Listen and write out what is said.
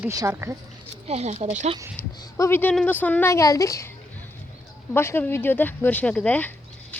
Bir şarkı. Evet arkadaşlar. Bu videonun da sonuna geldik. Başka bir videoda görüşmek üzere.